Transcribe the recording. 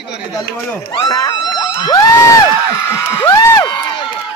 ताली बजाओ।